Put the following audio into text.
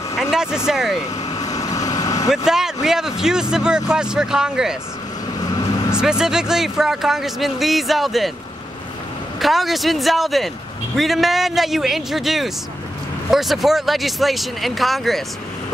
And necessary. With that, we have a few simple requests for Congress. Specifically for our Congressman Lee Zeldin. Congressman Zeldin, we demand that you introduce or support legislation in Congress.